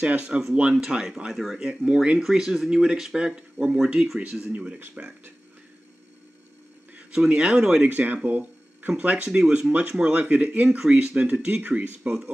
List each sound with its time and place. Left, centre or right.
0.0 s speech: right
0.6 s speech: centre
3.2 s speech: right
3.8 s speech: centre
4.4 s speech: right
4.9 s speech: right
7.2 s speech: right
7.9 s speech: right